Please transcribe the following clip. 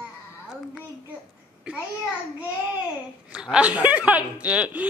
Ayo. Sakit.